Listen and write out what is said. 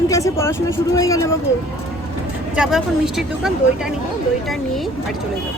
ক্লাসে পড়াশোনা শুরু হয়ে গেল বাবু। যাবো এখন মিষ্টির দোকান, দইটা নিবো, দইটা নিয়ে বাড়ি চলে যাবো।